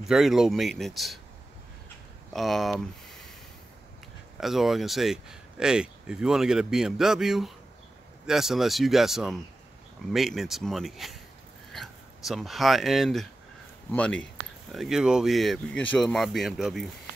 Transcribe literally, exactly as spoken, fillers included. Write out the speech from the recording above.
Very low maintenance. Um, that's all I can say. Hey, if you wanna get a B M W, that's unless you got some maintenance money, some high-end money. I give it over here. You can show you my B M W.